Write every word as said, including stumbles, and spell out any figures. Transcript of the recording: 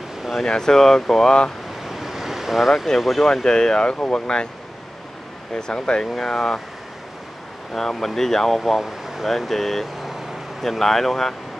Nhà xưa của rất nhiều cô chú anh chị ở khu vực này. Thì sẵn tiện mình đi dạo một vòng để anh chị nhìn lại luôn ha.